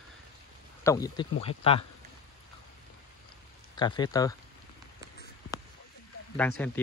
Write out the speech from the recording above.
Tổng diện tích 1 hecta. Cà phê tơ đang xen.